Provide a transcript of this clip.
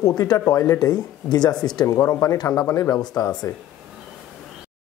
প্রতিটা টয়লেটেই geyser system, গরম পানি ঠান্ডা পানির ব্যবস্থা আছে।